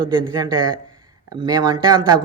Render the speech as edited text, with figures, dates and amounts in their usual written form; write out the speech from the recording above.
ఎందుకంటే మేమంటే అంత.